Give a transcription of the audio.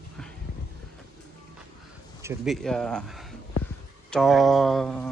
Chuẩn bị cho.